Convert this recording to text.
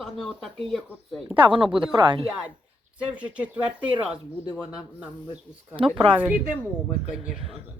Не отакий, як оцей. Да, воно буде Ну, правильно. П'ять. Це вже четвертий раз буде вона нам випускати. Ну, правильно. Слідимо ми, звісно, за ним.